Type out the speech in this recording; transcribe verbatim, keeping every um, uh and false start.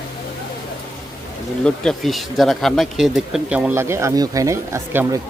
লট্টা fish যারা খান না, খেয়ে দেখবেন কেমন লাগে। আমিও খাই নাই, আজকে আমরা।